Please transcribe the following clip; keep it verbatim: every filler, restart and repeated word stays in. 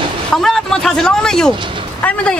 हमरा हाथमा थाहा छ, लाउन यो। आइमा।